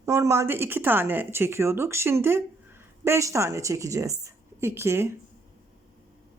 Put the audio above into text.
Normalde 2 tane çekiyorduk. Şimdi 5 tane çekeceğiz. 2.